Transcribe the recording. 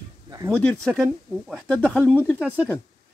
مدير السكن، وحتى دخل المدير تاع السكن.